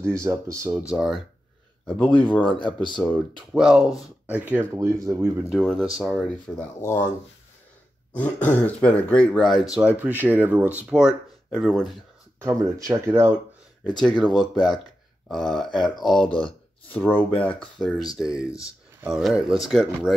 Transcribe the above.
These episodes are. I believe we're on episode 12. I can't believe that we've been doing this already for that long. It's been a great ride, so I appreciate everyone's support, everyone coming to check it out and taking a look back at all the Throwback Thursdays. All right, let's get right.